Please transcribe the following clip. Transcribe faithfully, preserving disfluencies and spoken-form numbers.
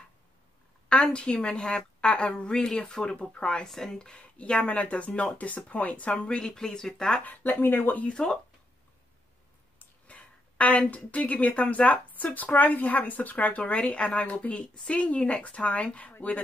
And human hair at a really affordable price, and Yamina does not disappoint, so I'm really pleased with that. Let me know what you thought, and do give me a thumbs up, subscribe if you haven't subscribed already, and I will be seeing you next time with